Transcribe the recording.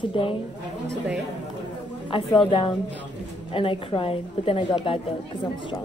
Today, I fell down and I cried, but then I got back up because I'm strong.